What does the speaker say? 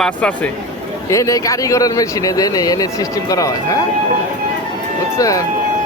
আছে এনে কারিগরের মেশিনে এনে এনে সিস্টেম করা হয়, হ্যাঁ বুঝছেন?